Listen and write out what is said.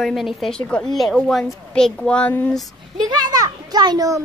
So many fish. They've got little ones, big ones. Look at that ginormous.